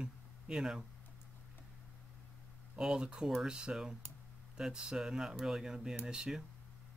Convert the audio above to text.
You know, all the cores, so that's not really going to be an issue.